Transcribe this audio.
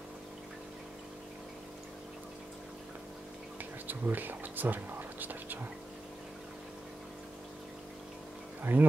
Тэгэхээр зүгээр л утсаар ингэ ороож тавьж байгаа. А энэ.